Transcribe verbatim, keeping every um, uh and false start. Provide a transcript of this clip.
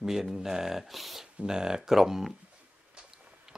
មានក្រុម។